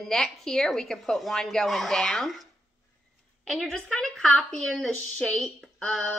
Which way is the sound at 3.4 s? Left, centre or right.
Centre.